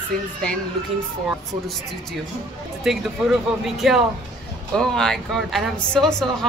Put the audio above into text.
Since then, looking for a photo studio to take the photo for Miguel. Oh my god. And I'm so